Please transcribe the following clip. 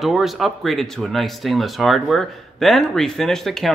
Doors upgraded to a nice stainless hardware, then refinished the counter.